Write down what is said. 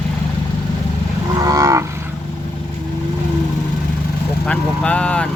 Bukan.